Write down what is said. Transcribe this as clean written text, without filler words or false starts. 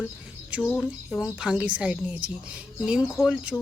চুন এবং ফাঙ্গিসাইড নিয়েছি। নিমখোল, চুন।